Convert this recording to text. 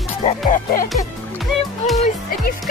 Не пусть.